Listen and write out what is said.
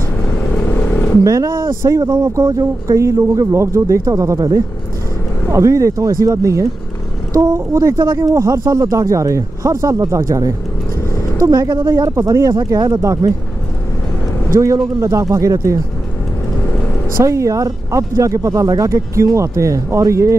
मैं ना सही बताऊं आपको, जो कई लोगों के व्लॉग जो देखता होता था पहले, अभी भी देखता हूँ, ऐसी बात नहीं है, तो वो देखता था कि वो हर साल लद्दाख जा रहे हैं, हर साल लद्दाख जा रहे हैं। तो मैं कहता था यार पता नहीं ऐसा क्या है लद्दाख में जो ये लोग लद्दाख भागे रहते हैं। सही यार, अब जाके पता लगा कि क्यों आते हैं। और ये